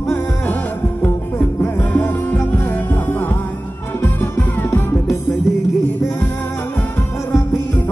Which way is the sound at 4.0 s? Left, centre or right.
Left.